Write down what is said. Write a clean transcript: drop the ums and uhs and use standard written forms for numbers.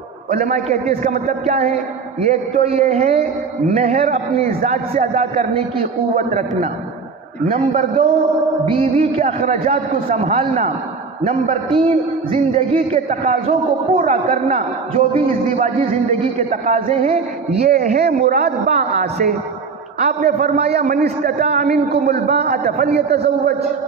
उलमा कहते हैं इसका मतलब क्या है? एक तो ये है मेहर अपनी ज़ात से अदा करने की कुव्वत रखना, नंबर 2 बीवी के अखराजात को संभालना, नंबर 3 ज़िंदगी के तकाज़ों को पूरा करना, जो भी इज़दिवाजी ज़िंदगी के तकाज़े हैं, ये है मुराद बाआ से। आपने फरमाया मन इस्तता मिनकुमुल बाअत फल्यतज़व्वज।